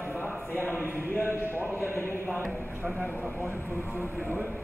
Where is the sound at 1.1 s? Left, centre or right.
Left.